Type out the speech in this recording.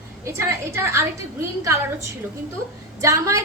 এছাড়া এটার আরেকটা গ্রিন কালারও ছিল, কিন্তু জামায়।